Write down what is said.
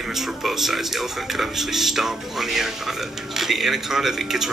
For both sides. The elephant could obviously stomp on the anaconda, but the anaconda, if it gets